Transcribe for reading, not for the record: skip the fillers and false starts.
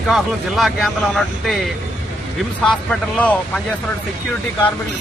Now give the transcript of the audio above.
శ్రీకాకుళం జిల్లా కేంద్రంలో ఉన్నటువంటి రిమ్స్ హాస్పిటల్లో పనిచేస్తున్న సెక్యూరిటీ కార్మికులకు.